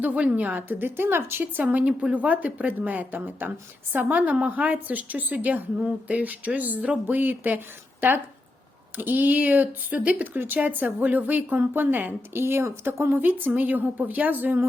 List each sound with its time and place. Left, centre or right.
0.0 s a woman's voice: right
1.9 s speech: centre
2.1 s a woman's voice: right
9.0 s a woman's voice: right